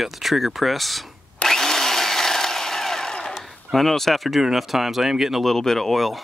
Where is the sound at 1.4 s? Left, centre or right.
Centre.